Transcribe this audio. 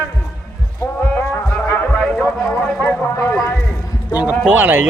ยังกับโป๊ะอะไร